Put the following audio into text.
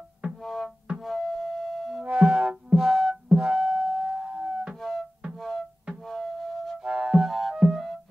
(no speech)